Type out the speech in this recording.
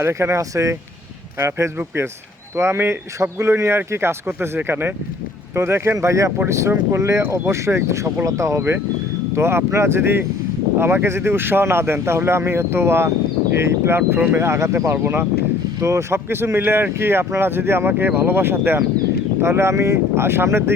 আর এখানে আছে Facebook page. তো আমি সবগুলো নিয়ে আর কি কাজ করতেছি এখানে। তো দেখেন ভাইয়া, পরিশ্রম করলে অবশ্যই একটু সফলতা হবে। তো আপনারা যদি আমাকে যদি উৎসাহ না দেন তাহলে আমি হয়তো বা এই প্ল্যাটফর্মে আগাতে পারবো না। তো সব কিছু মিলে আর কি আপনারা যদি আমাকে ভালোবাসা দেন তাহলে আমি সামনের দিকে।